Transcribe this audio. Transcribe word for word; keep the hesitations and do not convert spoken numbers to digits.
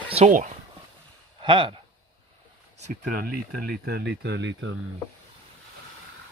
Så. Här sitter en liten, liten, liten, liten.